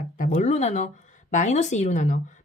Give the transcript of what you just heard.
같다. 뭘로 나눠? 마이너스 2로 나눠.